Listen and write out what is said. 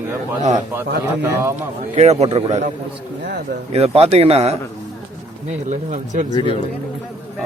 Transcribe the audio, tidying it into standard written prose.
கீழே போட்டுறக்கூடாது. இதை பார்த்தீங்கன்னா.